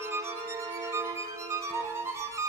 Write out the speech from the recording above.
(no speech)